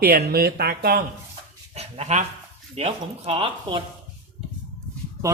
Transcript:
ปลี่ยนมือตากล้อง นะครับ เดี๋ยวผมขอกด